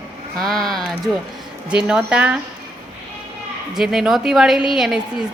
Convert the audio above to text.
હા, જુઓ, જે નહોતા, જેને નહોતી વાળેલી એને.